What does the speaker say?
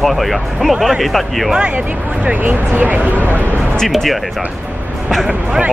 開去㗎。咁我覺得幾得意喎。可能有啲觀眾已經知係邊個。知唔知啊？其實？可能。